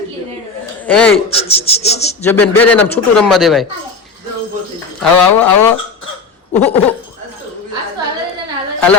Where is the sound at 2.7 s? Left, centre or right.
Centre.